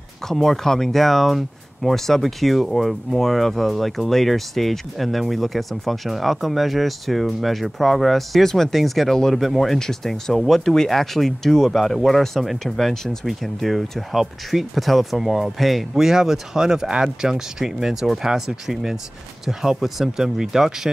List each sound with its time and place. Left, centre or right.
0.3 s speech: centre